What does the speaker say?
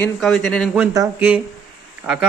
Cabe tener en cuenta que acá